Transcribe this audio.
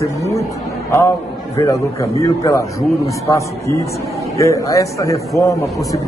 Muito ao vereador Camilo pela ajuda, o Espaço Kids, esta reforma possibilitou.